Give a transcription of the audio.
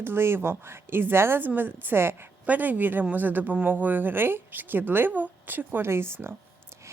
Шкідливо. І зараз ми це перевіримо за допомогою гри "Шкідливо чи корисно".